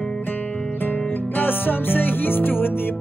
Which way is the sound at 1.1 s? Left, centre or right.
Left.